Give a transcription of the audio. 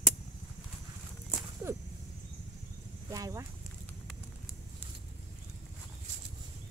Dài quá.